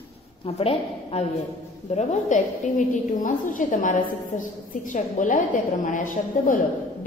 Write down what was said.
આપણે આવીએ, બરોબર? તો એક્ટિવિટી 2માં શું છે? તમારા શિક્ષક બોલાવે તે પ્રમાણે આ શબ્દ બોલો.